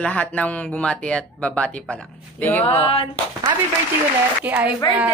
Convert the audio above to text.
Lahat ng bumati at babati pa lang. Thank you po. Happy birthday ulit kay Ivan.